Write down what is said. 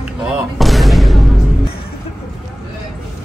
哦。